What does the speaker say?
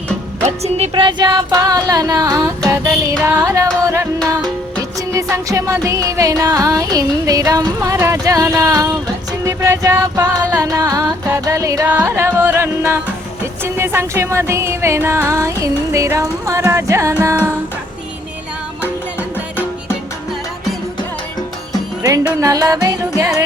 వచ్చింది ప్రజాపాలన, కదలి రారవోరన్న, ఇచ్చింది సంక్షేమ దీవెన ఇందిరమ్మ రాజాన. వచ్చింది ప్రజాపాలన, కదలి రారవోరన్న, ఇచ్చింది సంక్షేమ దీవెన ఇందిరమ్మ రాజాన. ప్రతి నెల మహిళలందరికీ 2,500 గ్యారంటీ. 2,500.